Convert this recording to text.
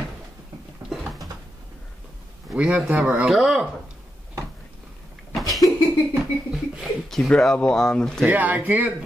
We have to have our elbow. Go! Keep your elbow on the table. Yeah, I can't.